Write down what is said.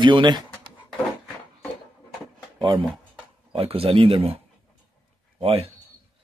Viu, né? Ó, irmão. Olha que coisa linda, irmão. Olha.